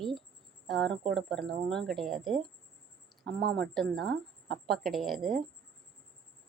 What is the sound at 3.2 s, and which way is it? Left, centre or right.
Speech, right.